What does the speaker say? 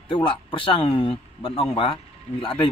Te u la pyrshang ban ong ba ngi la dei.